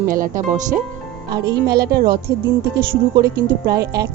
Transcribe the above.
মেলাটা বসে। আর এই মেলাটা রথের দিন থেকে শুরু করে কিন্তু প্রায় এক